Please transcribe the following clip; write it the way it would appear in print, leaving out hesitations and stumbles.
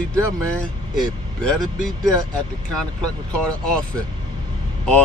There, man. It better be there at the County Clerk Recorder office. Or